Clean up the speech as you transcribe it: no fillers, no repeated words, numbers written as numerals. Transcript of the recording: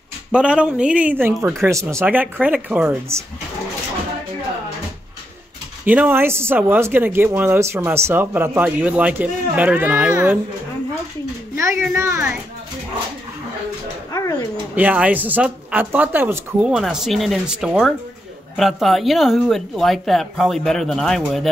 But I don't need anything for Christmas. I got credit cards. You know, Isis, I was going to get one of those for myself, but I thought you would like it better than I would. I'm helping you. No, you're not. I really want one. Yeah, Isis, I thought that was cool when I seen it in store. But I thought, you know who would like that probably better than I would?